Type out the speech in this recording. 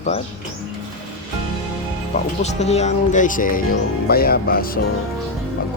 Paubos na yan guys eh, yung bayabas. So, mag